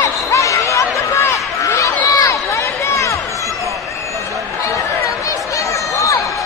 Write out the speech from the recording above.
Hey, knee up the butt. Knee up the butt. Let him down.